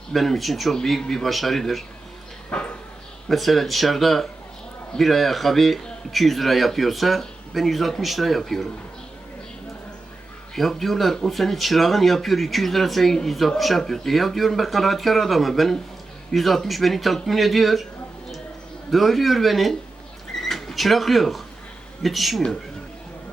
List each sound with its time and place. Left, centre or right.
0.1 s a man's voice: centre
2.5 s a sound: left
3.2 s a man's voice: centre
10.5 s a man's voice: centre
18.9 s a man's voice: centre